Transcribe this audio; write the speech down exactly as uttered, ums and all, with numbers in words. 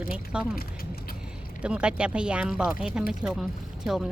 ในกล้อง ตุ้มก็จะพยายามบอกให้ท่านผู้ชมชม.